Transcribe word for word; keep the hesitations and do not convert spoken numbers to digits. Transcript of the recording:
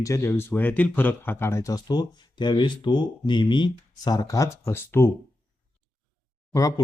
ज्यावेळेस वयातील फरक हा काढायचा असतो, त्यावेळेस तो नेहमी सारखाच असतो. बघा.